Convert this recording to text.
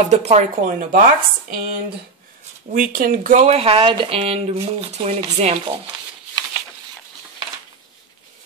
Of the particle in a box, and we can go ahead and move to an example.